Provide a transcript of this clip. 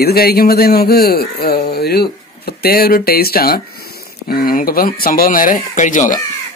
ഇത് കഴിക്കുമ്പോഴത്തേന് നമുക്ക് ഒരു പ്രത്യേക ഒരു ടേസ്റ്റാണ്. നമുക്കിപ്പം സംഭവം നേരെ കഴിച്ചു നോക്കാം.